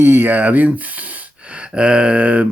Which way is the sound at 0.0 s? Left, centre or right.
Right.